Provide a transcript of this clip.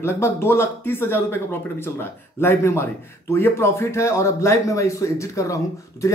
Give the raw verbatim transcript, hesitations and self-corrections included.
लगभग दो लाख तीस हजार रुपए का प्रॉफिट अभी चल रहा है लाइव में हमारी। तो ये प्रॉफिट है और अब लाइव में मैं इसको एग्जिट कर रहा हूं। तो चलिए।